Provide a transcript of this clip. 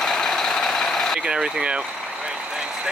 Taking everything out. Great, thanks.